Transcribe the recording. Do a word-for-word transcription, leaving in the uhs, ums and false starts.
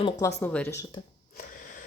Класно вирішити.